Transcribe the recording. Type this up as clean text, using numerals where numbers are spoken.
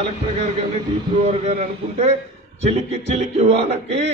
Collector గారు కానీ DPO గారు అనుకుంటే చిలికి చిలికి వానకి.